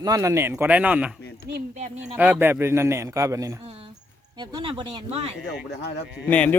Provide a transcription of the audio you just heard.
นอนน่ะแหนนก็ได้นอนนะ นี่แบบนี้นะ เออแบบนี้น่ะแหนนก็แบบนี้นะ เออแบบตัวนั้นบ่แน่นบ่ เขาเจ้าบ่ได้ให้แล้ว แหนนอยู่